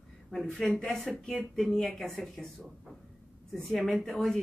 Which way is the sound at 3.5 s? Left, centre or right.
Centre.